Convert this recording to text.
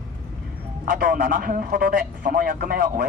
あと7分ほどでその役目を終え。